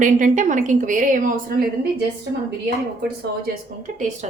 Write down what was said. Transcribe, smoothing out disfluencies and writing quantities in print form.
ఏంటంటే మనకి ఇంక వేరే ఏం అవసరం లేదండి, జస్ట్ మన బిర్యానీ ఒకటి సర్వ్ చేసుకుంటే టేస్ట్.